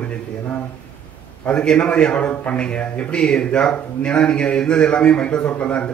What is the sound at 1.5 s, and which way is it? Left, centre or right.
Speech, left.